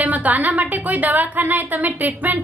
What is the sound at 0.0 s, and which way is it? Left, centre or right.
A woman's voice, right.